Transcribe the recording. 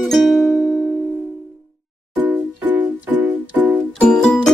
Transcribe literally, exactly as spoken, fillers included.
(no speech)